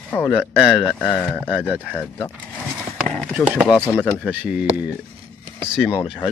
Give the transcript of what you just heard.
أو لا أداة حادة. نشوف شي بلاصة مثلا فيها شي ciment ولا شي حاجة.